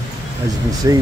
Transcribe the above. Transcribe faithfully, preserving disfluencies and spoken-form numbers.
As you can see,